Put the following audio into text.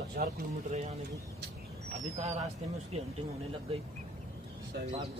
1000 kilometre है आने को। अभी कहा रास्ते में उसकी हंटिंग होने लग गई। सही।